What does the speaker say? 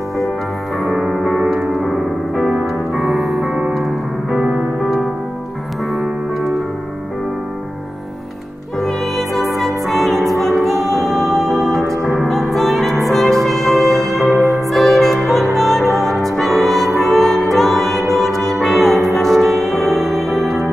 Jesus, erzähl uns von Gott, von seinen Zeichen, seinen Wundern und Werken, dein Wort in mir und verstehen.